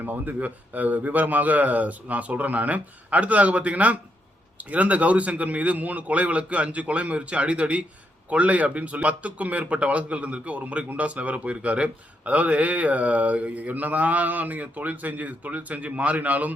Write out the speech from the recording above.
நம்ம வந்து விவரமாக நான் சொல்றேன் நான். அடுத்ததாக பார்த்தீங்கன்னா, இறந்த கௌரி சங்கர் மீது 3 கொலை வழக்கு, 5 கொலை முயற்சி, அடிதடி, கொள்ளை அப்படின்னு சொல்லி 10க்கும் மேற்பட்ட வழக்குகள் இருந்திருக்கு. ஒரு முறை குண்டாஸ்ல வேற போயிருக்காரு. அதாவது என்னதான் நீங்க தொழில் செஞ்சு மாறினாலும்.